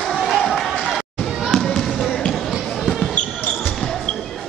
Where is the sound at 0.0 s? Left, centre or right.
Centre.